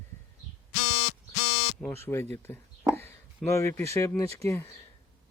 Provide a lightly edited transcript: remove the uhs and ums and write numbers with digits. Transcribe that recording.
Можеш видіти. Нові підшипнички.